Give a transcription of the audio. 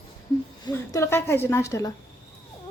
तुला काय खायचे नाश्त्याला?